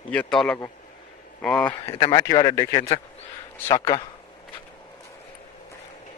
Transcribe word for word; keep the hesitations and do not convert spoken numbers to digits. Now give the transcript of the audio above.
यो तलको म यता माथिबाट देखिन्छ सक्क।